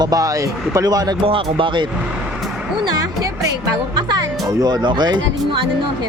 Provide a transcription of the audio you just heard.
Babae. Ipaliwanag mo ha kung bakit. Una, syempre, bagong kasal. Oh, yun, okay? Galing mo ano no,